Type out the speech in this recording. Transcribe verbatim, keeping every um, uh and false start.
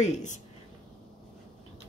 Freeze.